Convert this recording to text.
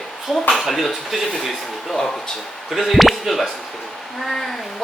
소모품 관리가 제때제때 돼 있으니까 아, 그치. 그래서 1인 신조를 말씀드리는 거예요.